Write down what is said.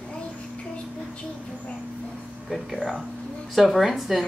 Rice Krispie treat for breakfast. Good girl. So for instance,